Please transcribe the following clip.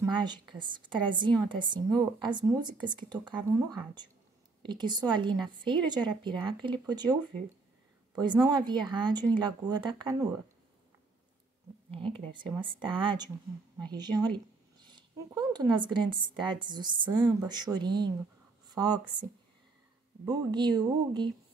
Mágicas traziam até Sinhô as músicas que tocavam no rádio e que só ali na feira de Arapiraca ele podia ouvir, pois não havia rádio em Lagoa da Canoa, né, que deve ser uma cidade, uma região ali. Enquanto nas grandes cidades o samba, chorinho, fox, boogie-woogie.